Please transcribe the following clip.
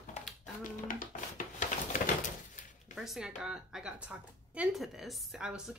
The first thing I got talked into this. I was looking